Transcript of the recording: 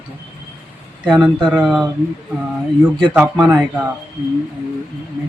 त्यानंतर योग्य तापमान आहे का?